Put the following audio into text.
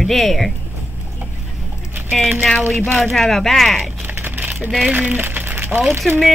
There. And now we both have a badge. So there's an ultimate.